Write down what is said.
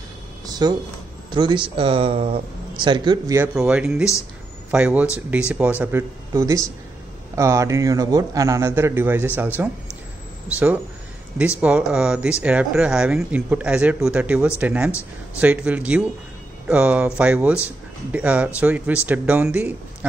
So through this circuit we are providing this 5 volts DC power supply to this Arduino Uno board and another devices also. So this adapter having input as a 230 volts 10 amps, so it will give 5 volts, so it will step down the